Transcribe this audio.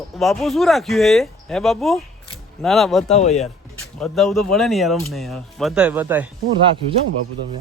બાપુ, શું રાખ્યું હે? હે બાપુ? ના ના, બતાવો યાર, બતાવવું તો પડે ને યાર અમને યાર. બતાય બતાય, શું રાખ્યું છે બાપુ તમે?